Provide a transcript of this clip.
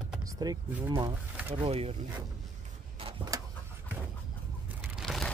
Strict numai roiurile.